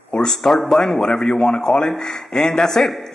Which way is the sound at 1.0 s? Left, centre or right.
Left.